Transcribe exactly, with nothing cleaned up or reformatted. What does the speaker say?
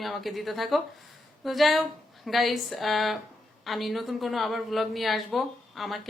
আমাকে দিতে থাকো। তো যাই হোক গাইস, আমি নতুন কোনো আবার ব্লগ নিয়ে আসবো। আমাকে।